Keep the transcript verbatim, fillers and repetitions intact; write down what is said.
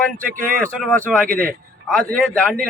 ಪ್ರಪಂಚಕ್ಕೆ ಹೆಸರುವಾಸಿಯಾಗಿದೆ. ಆದರೆ ದಾಂಡೇಲಿ.